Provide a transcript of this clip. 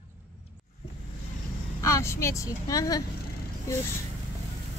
A, śmieci. Już.